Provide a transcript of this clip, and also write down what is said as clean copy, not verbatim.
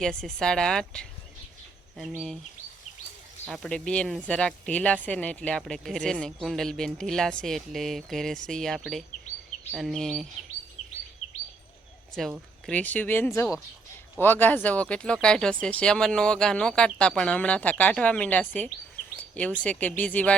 ગયા છે 8:30 અને આપણે બેન જરાક ઢીલા છે ને એટલે આપણે ઘરે ને કુંડલબેન ઢીલા છે એટલે ઘરે છીએ આપણે. અને જવો ક્રિશુબેન, જવો ઓગા, જવો કેટલો કાઢ્યો છે. શેમરનો ઓગા ન કાઢતા પણ હમણાં કાઢવા માંડ્યા છે. એવું છે કે બીજી વાર.